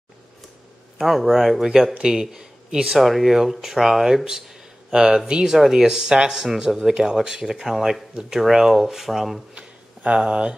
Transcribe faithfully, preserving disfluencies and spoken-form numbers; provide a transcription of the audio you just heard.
Alright, we got the Yssaril tribes. Uh, these are the assassins of the galaxy. They're kind of like the Drell from uh,